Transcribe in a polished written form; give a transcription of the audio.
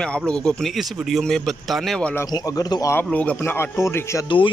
मैं आप लोगों को अपनी इस वीडियो में बताने वाला हूं, अगर तो आप लोग अपना ऑटो रिक्शा 2।